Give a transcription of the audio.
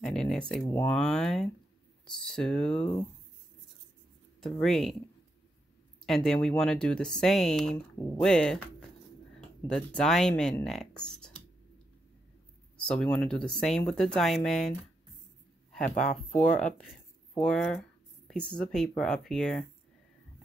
And then there's a 1, 2, 3. And then we want to do the same with the diamond next. So we want to do the same with the diamond. Have our four pieces of paper up here.